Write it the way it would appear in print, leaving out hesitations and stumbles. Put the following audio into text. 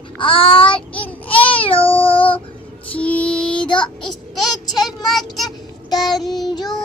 All in yellow. See the station.